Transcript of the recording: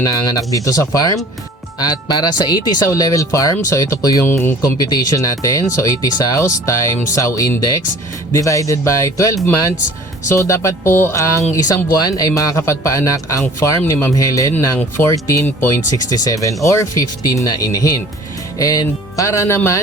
Nanganganak dito sa farm. At para sa 80 sow level farm, so ito po yung computation natin. So 80 sows times sow index divided by 12 months. So dapat po ang isang buwan ay makakapagpaanak ang farm ni Ma'am Helen ng 14.67 or 15 na inahin. And para naman